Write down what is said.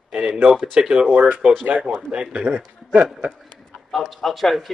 And in no particular order, Coach Leghorn, thank you. I'll try to keep.